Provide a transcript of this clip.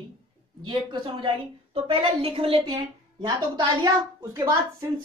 ये इक्वेशन हो जाएगी। तो पहले लिख लेते हैं, यहां तो उतार लिया, उसके बाद सिंस।